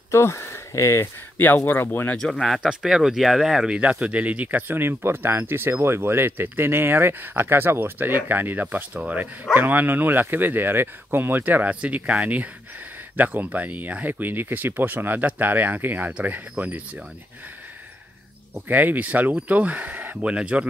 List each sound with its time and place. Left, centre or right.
0.1 s speech: left
2.1 s speech: centre
2.6 s speech: centre
18.7 s speech: right